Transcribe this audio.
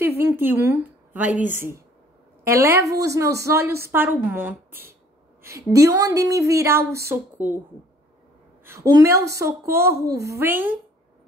121 vai dizer: Elevo os meus olhos para o monte, de onde me virá o socorro? O meu socorro vem